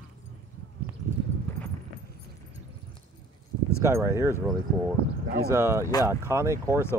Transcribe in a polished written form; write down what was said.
This guy right here is really cool. He's a, yeah, Cane Corso.